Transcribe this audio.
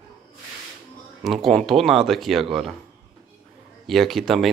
Não contou nada aqui agora. E aqui também.